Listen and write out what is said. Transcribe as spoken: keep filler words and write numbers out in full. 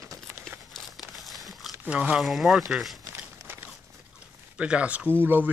You don't have no markers. They got school over.